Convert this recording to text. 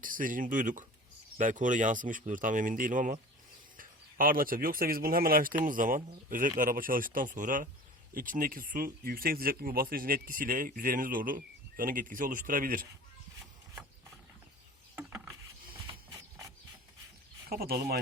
Sesini duyduk. Belki oraya yansımış mıdır tam emin değilim ama ardından açalım. Yoksa biz bunu hemen açtığımız zaman, özellikle araba çalıştıktan sonra içindeki su yüksek sıcaklık ve basıncın etkisiyle üzerimize doğru yanık etkisi oluşturabilir. Kapatalım.